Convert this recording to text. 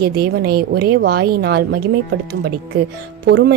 தேவனை ஒரே வாயினால் மகிமைப்படுத்தும்படிக்கு பொறுமை.